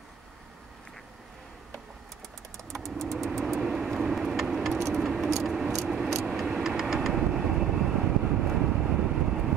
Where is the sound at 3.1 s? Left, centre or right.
Centre.